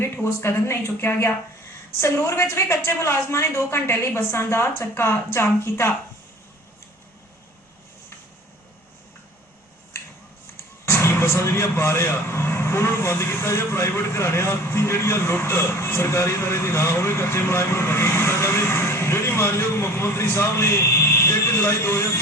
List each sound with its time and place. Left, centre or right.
0.0 s speech: left
10.8 s speech: left